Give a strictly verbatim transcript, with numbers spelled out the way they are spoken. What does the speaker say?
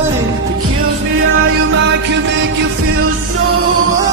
It kills me how your mind can make you feel so.